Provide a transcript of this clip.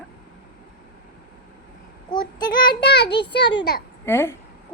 കുട്ടികളുടെ അതിശയുണ്ട്. ഏ?